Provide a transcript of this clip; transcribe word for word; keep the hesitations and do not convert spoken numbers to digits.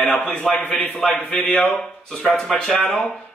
And now please like the video if you like the video, subscribe to my channel.